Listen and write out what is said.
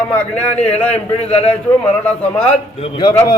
मागण्या आणि ह्याला MPD झाल्याशिवाय मराठा समाज गप्प.